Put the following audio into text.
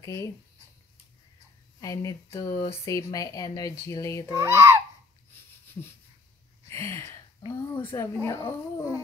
Okay? I need to save my energy later. Oh, sabi niya, oh.